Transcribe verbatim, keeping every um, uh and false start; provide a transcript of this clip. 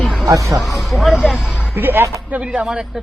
আচ্ছা দিদি, একটা মিনিট, আমার একটা।